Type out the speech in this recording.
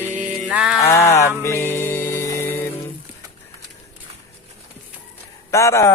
Amin. Tara.